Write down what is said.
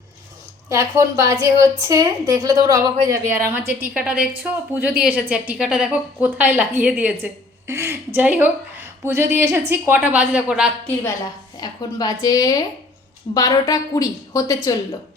এখন বাজে হচ্ছে, দেখলে তোমরা অবাক হয়ে যাবে। আর আমার যে টিকাটা দেখছো, পুজো দিয়ে এসেছি, আর টিকাটা দেখো কোথায় লাগিয়ে দিয়েছে। যাই হোক, পুজো দিয়ে এসেছি। কটা বাজে দেখো, রাত্রির বেলা এখন বাজে 12টা 20 হতে চললো।